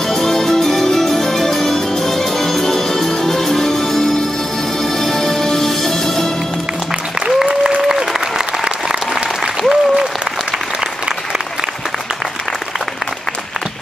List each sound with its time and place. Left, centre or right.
0.1 s music: centre
7.2 s applause: centre